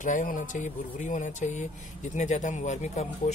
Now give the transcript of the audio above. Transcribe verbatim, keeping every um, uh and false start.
Dry होना चाहिए, भुरभुरी होना चाहिए। जितने ज़्यादा हम वर्मी कंपोस्ट।